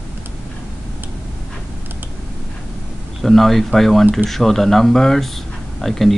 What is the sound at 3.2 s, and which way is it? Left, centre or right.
Speech, centre.